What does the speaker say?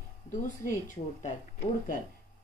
दूसरे छोर तक उड़कर।